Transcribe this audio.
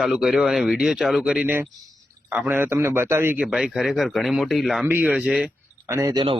ચાલુ કર્યો અને વિડીયો ચાલુ કરીને આપણે હવે તમને બતાવીએ કે ભાઈ ખરેખર ઘણી મોટી લાંબી ઈયળ છે અને તેનો.